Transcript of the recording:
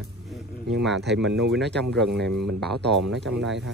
Nhưng mà thì mình nuôi nó trong rừng này, mình bảo tồn nó trong đây thôi.